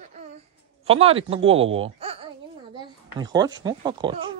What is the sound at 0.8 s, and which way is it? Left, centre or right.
Speech, centre.